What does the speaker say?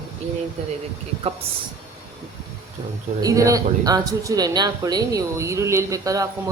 ಏನು ಹೇಳ್ತಾರೆ ಇದಕ್ಕೆ, ಕಪ್ಸ್. ಒಂಚೂರು ಎಣ್ಣೆ ಇದನ್ನ ಹಾಕ್ಕೊಳ್ಳಿ. ಚೂರು ಚೂರು ಎಣ್ಣೆ ಹಾಕ್ಕೊಳ್ಳಿ. ನೀವು ಈರುಳ್ಳಿಯಲ್ಲಿ ಬೇಕಾದ್ರೂ ಹಾಕೊಬೋದು.